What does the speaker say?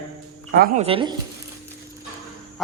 હા, શું છે લી?